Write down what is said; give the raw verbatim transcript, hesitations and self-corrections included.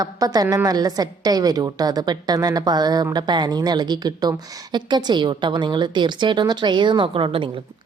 അപ്പം തന്നെ നല്ല സെറ്റായി വരും കേട്ടോ. അത് പെട്ടെന്ന് തന്നെ നമ്മുടെ പാനിൽ നിന്ന് ഇളകി കിട്ടും ഒക്കെ ചെയ്യും കേട്ടോ. അപ്പോൾ നിങ്ങൾ തീർച്ചയായിട്ടും ഒന്ന് ട്രൈ ചെയ്ത് നോക്കണം കേട്ടോ. നിങ്ങൾ.